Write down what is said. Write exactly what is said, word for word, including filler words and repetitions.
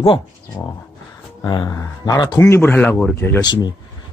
어, 아, 나라 독립을 하려고 이렇게 열심히.